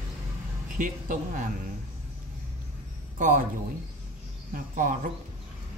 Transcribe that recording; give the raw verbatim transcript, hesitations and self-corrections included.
Khiết túng là co duỗi, nó co rút.